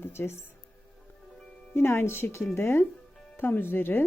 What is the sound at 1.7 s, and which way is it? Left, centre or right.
Speech, left.